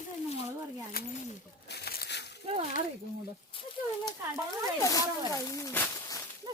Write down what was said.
മുളക് പറിക്കാം അങ്ങനെ. നിങ്ങൾ മാറി ഇങ്ങോട്ട്. കടയിൽ.